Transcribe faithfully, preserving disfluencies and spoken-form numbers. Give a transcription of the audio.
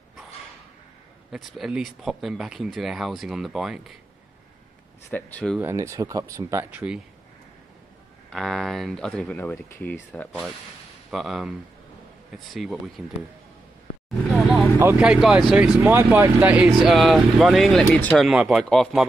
Let's at least pop them back into their housing on the bike. Step two, and let's hook up some battery. And I don't even know where the key is to that bike, but um, let's see what we can do. Okay guys, so it's my bike that is uh, running. Let me turn my bike off. My